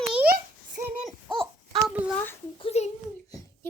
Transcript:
Niye senin o abla kuzenin?